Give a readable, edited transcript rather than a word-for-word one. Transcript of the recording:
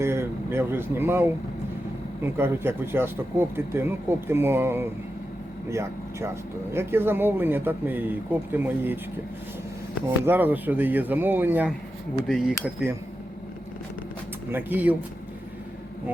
Я вже знімав. Ну, кажуть, як ви часто коптите. Ну, коптимо як часто. Як є замовлення, так ми і коптимо яєчки. От, зараз ось сюди є замовлення, буде їхати на Київ.